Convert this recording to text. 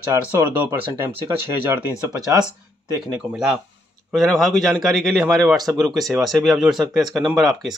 400 और 2% MC का 6,350 देखने को मिला। रोजाना भाव की जानकारी के लिए हमारे व्हाट्सएप ग्रुप की सेवा से भी आप जुड़ सकते हैं। इसका नंबर आपके।